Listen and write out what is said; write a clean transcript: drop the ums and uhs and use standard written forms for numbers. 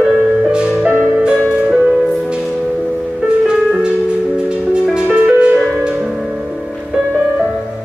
(no speech)